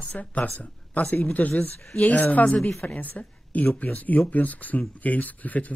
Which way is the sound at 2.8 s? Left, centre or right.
Left.